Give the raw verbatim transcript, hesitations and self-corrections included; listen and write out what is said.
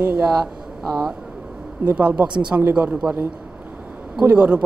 या नेपाल बक्सिङ सङ्घले गर्नुपर्ने, कसले गर्नु?